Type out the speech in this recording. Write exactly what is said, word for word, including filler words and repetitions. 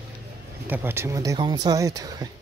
यतापट्टि म देखाउँछ है।